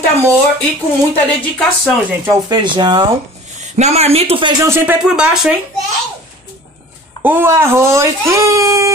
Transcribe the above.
Amor e com muita dedicação, gente. Ó, o feijão. Na marmita o feijão sempre é por baixo, hein? O arroz.